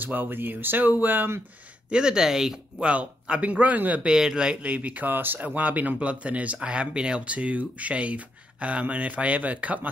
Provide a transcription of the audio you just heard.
Well with you. So the other day, well, I've been growing a beard lately because while I've been on blood thinners, I haven't been able to shave. And if I ever cut